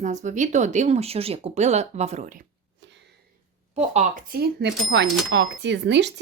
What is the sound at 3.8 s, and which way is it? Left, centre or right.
Speech, right.